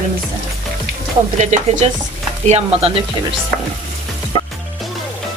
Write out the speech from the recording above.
Komple dökeceğiz. Yanmadan dökebiliriz.